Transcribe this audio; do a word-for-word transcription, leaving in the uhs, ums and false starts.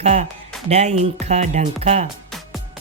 ட இங்கா டங்கா.